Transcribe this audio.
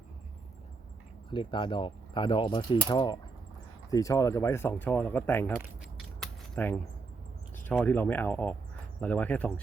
เรียกตาดอก ตาดอกออกมาสี่ช่อ สี่ช่อเราจะไว้สองช่อเราก็แต่งครับ แต่ง ช่อที่เราไม่เอาออก เราจะไว้แค่สอง